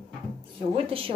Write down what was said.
Все, вытащила.